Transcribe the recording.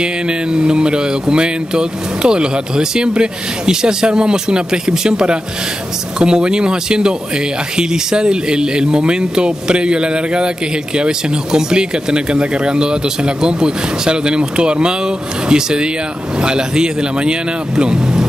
Tienen, número de documentos, todos los datos de siempre, y ya armamos una prescripción para, como venimos haciendo, agilizar el momento previo a la largada, que es el que a veces nos complica tener que andar cargando datos en la compu. Ya lo tenemos todo armado y ese día a las 10 de la mañana, plum.